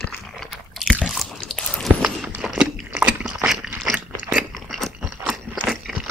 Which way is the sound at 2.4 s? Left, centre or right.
Centre.